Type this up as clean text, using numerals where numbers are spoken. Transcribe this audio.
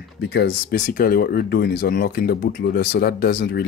Because basically what we're doing is unlocking the bootloader, so that doesn't really